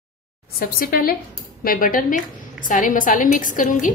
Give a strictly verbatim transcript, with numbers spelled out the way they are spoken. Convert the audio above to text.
सबसे पहले मैं बटर में सारे मसाले मिक्स करूंगी।